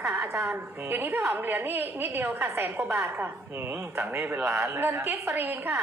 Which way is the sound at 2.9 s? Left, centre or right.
Right.